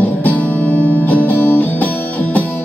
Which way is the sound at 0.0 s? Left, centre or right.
Left.